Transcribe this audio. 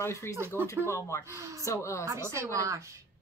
Groceries and going to the Walmart. So how do you say wash?